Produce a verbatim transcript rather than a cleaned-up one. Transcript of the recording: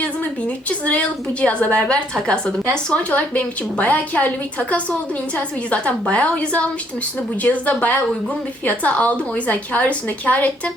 Cihazımı bin üç yüz liraya alıp bu cihazla beraber takasladım. Yani sonuç olarak benim için bayağı karlı bir takas oldu. Nintendo Switch'i zaten bayağı ucuza almıştım. Üstüne bu cihazı da bayağı uygun bir fiyata aldım. O yüzden kar üstünde kar ettim.